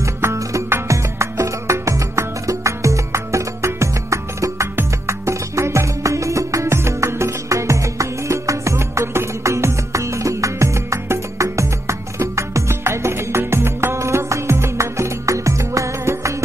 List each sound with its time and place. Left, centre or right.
0.0 s music: right